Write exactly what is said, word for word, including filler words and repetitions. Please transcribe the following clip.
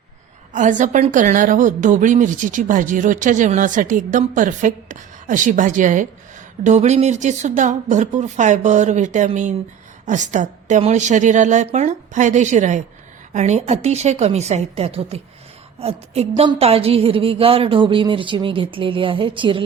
आज आपण करणार आहोत ढोबळी मिरचीची भाजी. रोजच्या जेवणासाठी एकदम परफेक्ट अशी भाजी आहे. ढोबळी मिरचीतसुद्धा भरपूर फायबर, व्हिटॅमिन असतात, त्यामुळे शरीराला पण फायदेशीर आहे आणि अतिशय कमी साहित्यात होते. एकदम ताजी हिरवीगार ढोबळी मिरची मी घेतलेली आहे. चिरली.